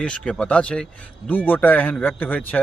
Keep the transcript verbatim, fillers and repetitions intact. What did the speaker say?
देशके पता छै। दू गोटा एहन व्यक्ति होइत छथि।